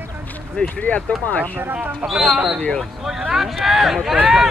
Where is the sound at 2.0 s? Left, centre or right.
Centre.